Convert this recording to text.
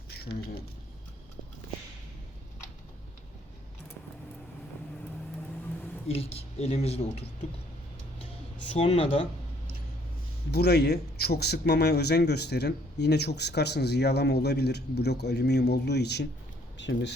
Şöyle. İlk elimizle oturttuk. Sonra da burayı çok sıkmamaya özen gösterin. Yine çok sıkarsanız yağlama olabilir. Blok alüminyum olduğu için. Şimdi.